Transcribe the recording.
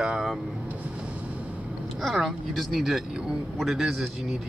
I don't know, you just need to, what it is, is you need to